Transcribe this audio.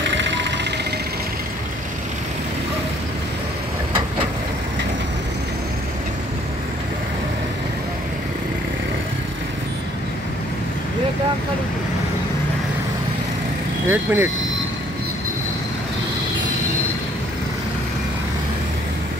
एक मिनट।